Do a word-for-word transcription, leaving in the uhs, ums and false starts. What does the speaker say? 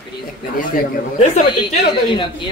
Experiencia que vos. Eso es lo que quiero, te digo.